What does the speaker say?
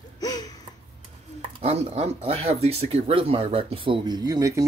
I have these to get rid of my arachnophobia. You making